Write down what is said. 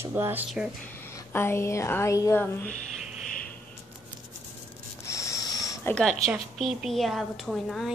Blaster. I got Chef Pee Pee. I have a toy 9.